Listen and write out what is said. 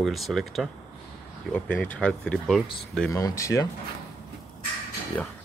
Wheel selector. You open it, has three bolts, they mount here. Yeah.